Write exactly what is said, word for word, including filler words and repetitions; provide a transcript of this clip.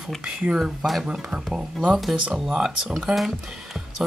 Pure, vibrant purple. Love this a lot, okay? So